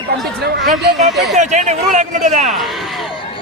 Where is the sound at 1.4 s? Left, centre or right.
Right.